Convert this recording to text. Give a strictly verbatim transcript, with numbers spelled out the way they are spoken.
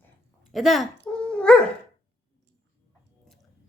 এদা।